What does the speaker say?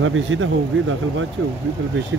پیشی تاں ہوؤ گی، داخل بعد چ ہوؤ گی، پہلاں پیشی۔